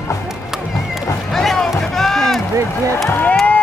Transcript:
Hello, Quebec! Bridget.